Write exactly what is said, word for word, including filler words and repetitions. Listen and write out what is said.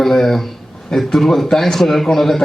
ಆಮೇಲೆ ಥ್ಯಾಂಕ್ಸ್ಗಳು ಹೇಳ್ಕೊಂಡ್ರೆ.